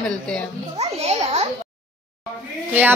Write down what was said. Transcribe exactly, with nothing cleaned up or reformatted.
मिलते हैं। तो यहाँ।